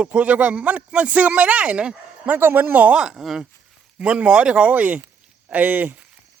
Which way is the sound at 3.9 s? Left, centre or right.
Right.